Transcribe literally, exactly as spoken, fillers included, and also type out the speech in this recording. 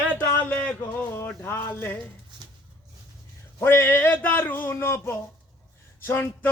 ডালে গো ঢালে, হরে দারুণ বসন্ত।